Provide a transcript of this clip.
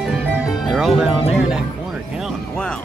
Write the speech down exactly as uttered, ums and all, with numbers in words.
They're all down there in that corner counting. Wow.